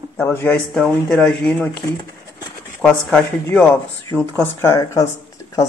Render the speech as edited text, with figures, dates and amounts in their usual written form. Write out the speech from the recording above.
Elas já estão interagindo aqui com as caixas de ovos, junto com as